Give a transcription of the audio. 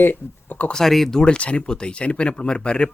ఒక్కొక్కసారి దూడలు చనిపోతాయి. చనిపోయినప్పుడు మరి బర్రె.